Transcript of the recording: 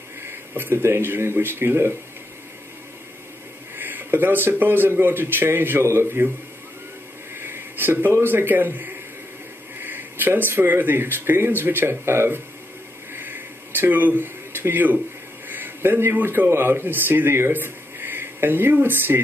of the danger in which you live. But now suppose I'm going to change all of you. Suppose I can transfer the experience which I have to you. Then you would go out and see the earth, and you would see